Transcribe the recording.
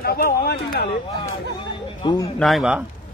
2-9 ပါ။